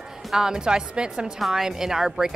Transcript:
And so I spent some time in our breakout